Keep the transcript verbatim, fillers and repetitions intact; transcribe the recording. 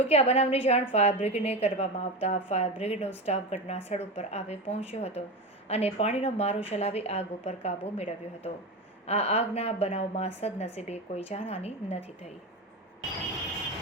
કે આ બનાવની જાણ ફાયર બ્રિગેડને કરવામાં આવતા ફાયર બ્રિગેડનો સ્ટાફ ઘટના સ્થળ ઉપર આવી પહોંચ્યો હતો અને પાણીનો મારો ચલાવી આગ ઉપર કાબૂ મેળવ્યો હતો. આ આગના બનાવમાં સદનસીબે કોઈ જાનહાની નથી થઈ.